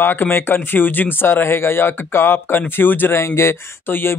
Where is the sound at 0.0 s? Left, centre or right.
Left.